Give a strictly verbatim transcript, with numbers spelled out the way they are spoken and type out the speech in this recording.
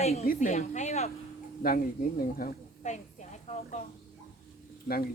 อีกนิดนึง เสียงให้แบบ ดังอีกนิดนึงครับ เปล่งเสียงให้เข้ากล้อง ดังอีก